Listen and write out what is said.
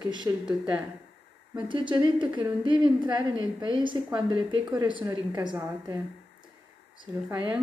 Che hai scelto te, ma ti ho già detto che non devi entrare nel paese quando le pecore sono rincasate. Se lo fai.